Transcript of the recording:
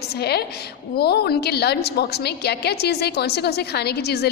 है वो उनके लंच बॉक्स में क्या क्या चीज़ें, कौन से कौन से खाने की चीज़ें।